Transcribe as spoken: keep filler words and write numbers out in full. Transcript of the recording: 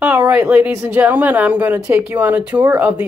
All right, ladies and gentlemen, I'm going to take you on a tour of the